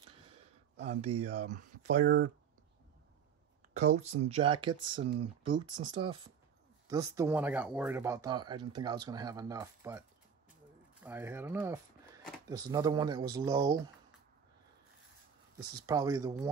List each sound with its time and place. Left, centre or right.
0.8 s speech: centre
3.7 s speech: right
15.7 s speech: centre